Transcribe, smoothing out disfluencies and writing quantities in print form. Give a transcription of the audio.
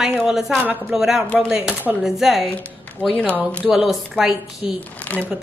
My hair all the time. I could blow it out, roll it, and call it a day. Or, you know, do a little slight heat and then put